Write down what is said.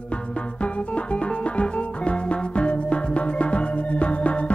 (no speech)